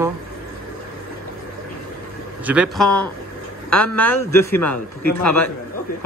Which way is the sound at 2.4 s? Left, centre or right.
Centre.